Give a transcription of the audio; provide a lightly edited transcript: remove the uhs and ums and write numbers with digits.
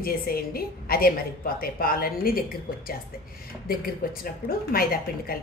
చేసేయండి, అదే మరిగిపోతాయి, పాలన్నీ దగ్గరికి వచ్చేస్తాయి. దగ్గరికి వచ్చినప్పుడు మైదా పిండి కలిపి.